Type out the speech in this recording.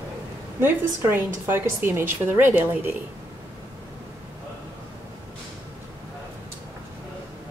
Move the screen to focus the image for the red LED.